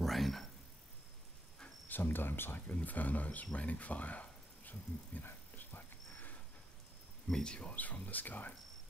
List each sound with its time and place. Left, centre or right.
0.0 s a sound: centre
1.9 s speech: left
2.6 s speech: left
5.2 s a sound: left
7.4 s speech: left
7.7 s speech: left